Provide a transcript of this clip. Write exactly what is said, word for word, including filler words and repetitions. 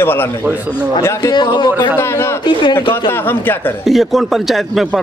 वाला नहीं है। जाके कहबो करता है ना तो कहता है हम क्या करें। ये कौन पंचायत में पड़?